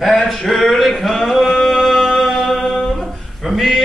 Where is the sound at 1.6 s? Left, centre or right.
Centre.